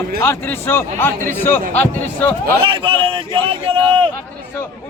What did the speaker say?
3800, 3800, 3800, 3800।